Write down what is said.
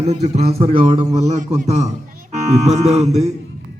నుంచి ట్రాన్స్ఫర్ కావడం వల్ల కొంత ఇబ్బందే ఉంది.